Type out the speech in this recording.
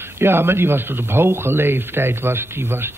Ja, maar die was tot op hoge leeftijd was.